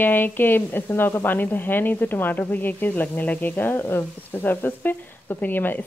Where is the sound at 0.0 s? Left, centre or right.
Left.